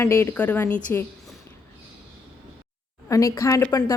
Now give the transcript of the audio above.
Add કરવાની છે. અને ખાંડ પણ.